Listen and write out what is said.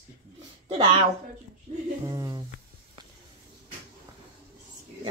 Trái đào. Ừ.